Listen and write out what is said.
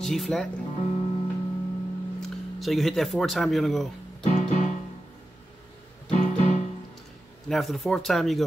G flat. So you hit that four times, you're gonna go. And after the fourth time, you go.